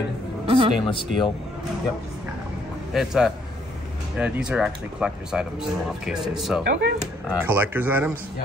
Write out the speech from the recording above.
Stainless steel. Yep. It's these are actually collector's items in a lot of cases. So Okay. Collector's items? Yeah.